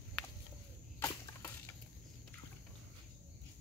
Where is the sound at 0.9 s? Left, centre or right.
Centre.